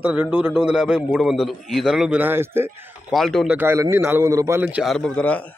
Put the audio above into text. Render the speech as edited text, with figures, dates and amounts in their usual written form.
2, 250, 300 ఈ ధరలు మినహాయిస్తే క్వాలిటీ ఉన్న కాయలన్నీ 400 రూపాయల నుంచి ఆరంభ ధర.